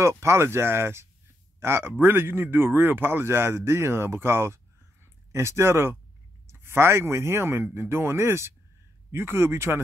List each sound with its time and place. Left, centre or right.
0.2 s speech: right